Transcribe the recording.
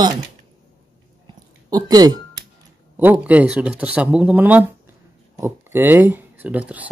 Oke, sudah tersambung teman-teman. Oke, sudah tersambung.